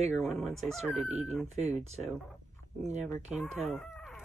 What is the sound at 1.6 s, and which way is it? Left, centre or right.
Speech, centre.